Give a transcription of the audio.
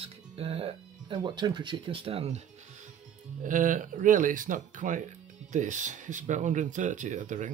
And what temperature it can stand. Really, it's not quite this. It's about 130 at the ring.